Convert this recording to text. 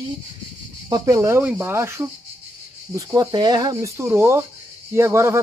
Papelão embaixo, buscou a terra, misturou e agora vai.